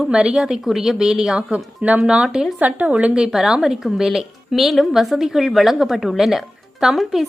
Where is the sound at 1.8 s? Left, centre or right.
Right.